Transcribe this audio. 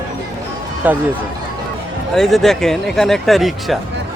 সাজিয়েছে। আর এই যে দেখেন এখানে একটা রিক্সা।